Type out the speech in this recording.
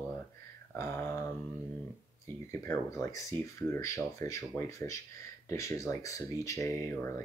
You could pair it with like seafood or shellfish or whitefish dishes like ceviche or like